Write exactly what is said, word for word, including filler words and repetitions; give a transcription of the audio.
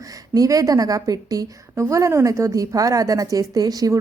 నివేదనగా పెట్టి నువ్వుల నూనెతో దీపారాధన చేస్తే శివుడు.